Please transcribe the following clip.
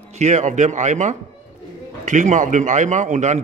Hier auf dem Eimer. Klick mal auf dem Eimer und dann